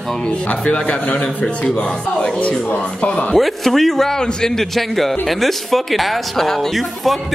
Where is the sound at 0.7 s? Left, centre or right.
Left.